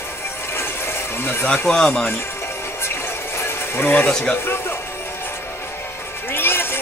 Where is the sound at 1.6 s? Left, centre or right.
Centre.